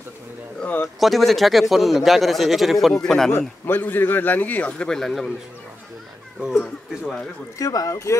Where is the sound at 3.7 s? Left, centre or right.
Left; by 5.3 s centre.